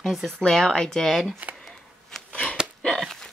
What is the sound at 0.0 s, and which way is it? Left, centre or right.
Speech, centre.